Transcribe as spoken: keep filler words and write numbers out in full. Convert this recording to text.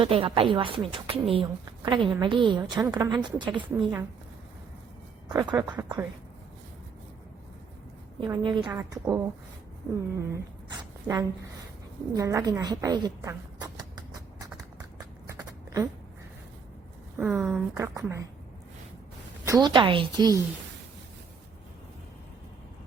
구조대가 빨리 왔으면 좋겠네요. 그러게 말이에요. 저는 그럼 한숨 자겠습니다. 쿨쿨쿨쿨. 이건 여기다가 두고, 음, 난 연락이나 해봐야겠다. 응? 음, 그렇구만. 두 달 뒤.